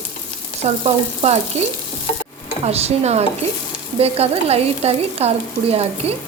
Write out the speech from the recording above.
ಸ್ವಲ್ಪ ಉಪ್ಪು ಹಾಕಿ, ಅರಿಶಿಣ ಹಾಕಿ, ಬೇಕಾದರೆ ಲೈಟಾಗಿ ಖಾರದ ಪುಡಿ ಹಾಕಿ.